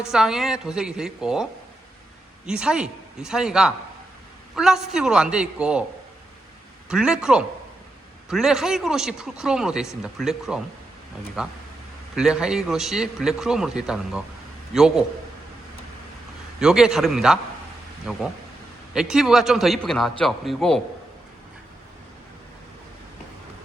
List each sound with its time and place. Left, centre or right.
0.0 s speech: centre
2.5 s speech: centre
6.8 s speech: centre
16.6 s speech: centre